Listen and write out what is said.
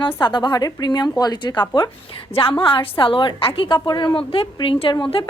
সাদাবাহারের premium কোয়ালিটির কাপড়, জামা আর সালোয়ার একই কাপড়ের মধ্যে, প্রিন্টের মধ্যে।